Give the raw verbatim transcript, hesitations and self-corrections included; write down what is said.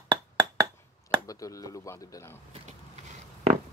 Betul lubang tu dalam.